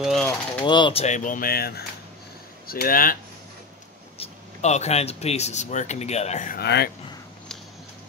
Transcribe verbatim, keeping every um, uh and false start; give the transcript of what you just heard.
Little, little table, man. See that? All kinds of pieces working together. All right.